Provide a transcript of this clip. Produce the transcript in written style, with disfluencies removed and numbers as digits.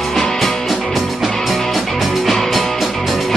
(no speech)